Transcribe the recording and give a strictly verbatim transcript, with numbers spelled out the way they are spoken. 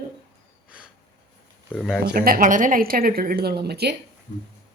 Match. നോക്കട്ടെ, വളരെ ലൈറ്റായിട്ട് ഇട്ട് ഇടുന്നുള്ളൂ അമ്മയ്ക്ക്.